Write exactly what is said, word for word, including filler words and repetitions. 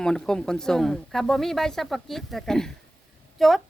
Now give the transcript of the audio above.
มันคมขนส่ง อืมค่ะบ่มีใบสรรพกิจแต่ก็ จด